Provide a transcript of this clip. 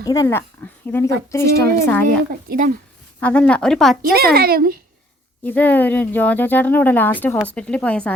ഇതല്ല, ഇതെനിക്ക് ഒത്തിരി ഇഷ്ടമുള്ളൊരു സാരിയാണ്. ഇതാണ്. അതല്ല, ഒരു പച്ച സാരി. ഇത് ഒരു ജോജോ ചേട്ടന്റെ കൂടെ ലാസ്റ്റ് ഹോസ്പിറ്റലിൽ പോയ സാരി.